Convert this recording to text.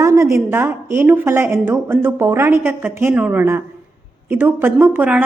ದಾನದಿಂದ ಏನು ಫಲ ಎಂದು ಒಂದು ಪೌರಾಣಿಕ ಕಥೆ ನೋಡೋಣ. ಇದು ಪದ್ಮಪುರಾಣ.